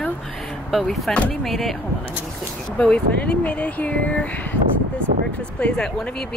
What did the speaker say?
But we finally made it. Hold on, I need to clean you. But we finally made it here to this breakfast place that one of you.